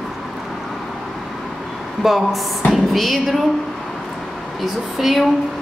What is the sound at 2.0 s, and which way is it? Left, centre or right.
Speech, centre.